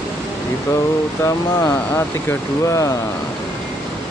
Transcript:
Wibawa Utama A32.